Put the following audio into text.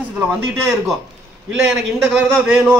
இதில் வந்துகிட்டே இருக்கும். இல்லை எனக்கு இந்த கலர் தான் வேணும்.